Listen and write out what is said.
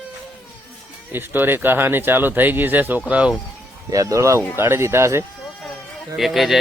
Story કહાની ચાલુ થઈ ગઈ છે. છોકરાઓ દોડવા ઊંઘાડી દીધા છે. એકે.